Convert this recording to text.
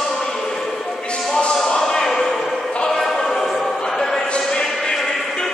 விசுவாச வார்த்தையோடு, தாகத்தோடு, ஆண்டவரே, சுமையை.